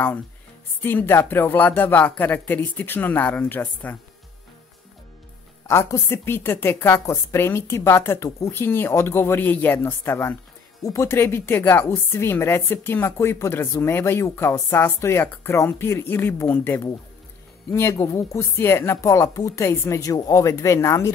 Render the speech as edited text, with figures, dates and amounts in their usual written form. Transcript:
S tim da preovladava karakteristično narandžasta. Ako se pitate kako spremiti batat u kuhinji, odgovor je jednostavan. Upotrebite ga u svim receptima koji podrazumevaju kao sastojak krompir ili bundevu. Njegov ukus je na pola puta između ove dve namirnice.